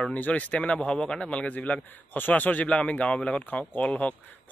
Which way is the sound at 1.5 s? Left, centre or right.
Left.